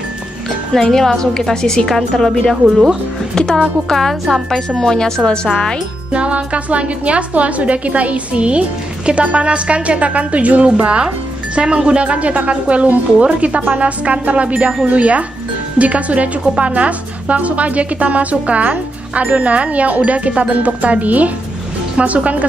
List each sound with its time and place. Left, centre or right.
0.7 s a woman's voice: centre
3.3 s a woman's voice: centre
6.1 s a woman's voice: right
13.6 s speech: right
13.8 s a woman's voice: right